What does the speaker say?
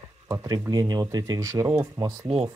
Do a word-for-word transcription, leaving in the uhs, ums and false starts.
Потребление вот этих жиров, маслов.